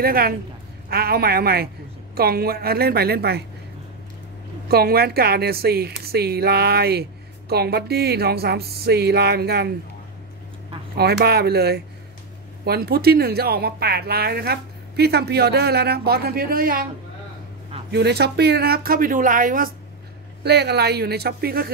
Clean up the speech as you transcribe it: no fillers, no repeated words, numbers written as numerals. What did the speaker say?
แล้วกันอ่ะเอาใหม่เอาใหม่ กล่องเล่นไปเล่นไป กล่อง Vanguard เนี่ยสี่ลาย กล่อง Buddy สองสามสี่ลายเหมือนกัน เอาให้บ้าไปเลย วันพุธที่1จะออกมา8ลายนะครับ พี่ทำ pre-order แล้วนะ บอสทำ pre-order ยัง อยู่ใน Shopee นะครับ เข้าไปดูลายว่าเลขอะไรอยู่ใน Shopee ก็คือ